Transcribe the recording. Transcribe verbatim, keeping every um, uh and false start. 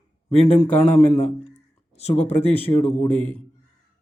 വീണ്ടും കാണാമെന്ന ശുഭപ്രതീക്ഷയോടുകൂടി.